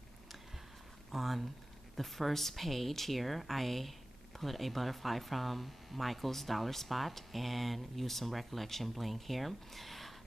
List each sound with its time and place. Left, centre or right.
1.1 s a woman's voice: centre